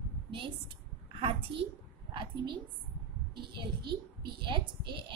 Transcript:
Next, Hathi. Hathi means ELEPHANT.